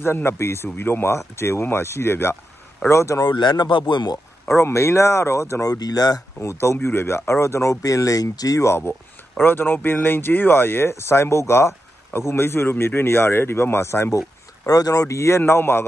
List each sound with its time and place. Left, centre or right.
0.0 s speech: left
4.6 s speech: left
5.7 s speech: left
6.6 s speech: left
8.6 s speech: left
14.7 s speech: left